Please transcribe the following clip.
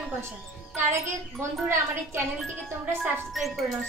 কষা। তার আগে বন্ধুরা, আমার এই চ্যানেলটিকে তোমরা সাবস্ক্রাইব করে নাও।